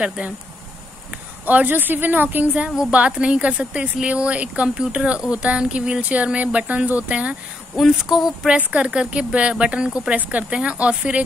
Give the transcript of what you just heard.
करते हैं। और जो स्टीफन हॉकिंग्स हैं वो बात नहीं कर सकते, इसलिए वो एक कंप्यूटर होता है उनकी व्हीलचेयर में, बटन्स होते हैं, उनको वो प्रेस कर करके बटन को प्रेस करते हैं और फिर एक।